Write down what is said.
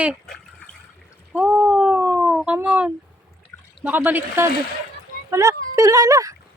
Oh, come on. Baka baliktad. Wala, Lala.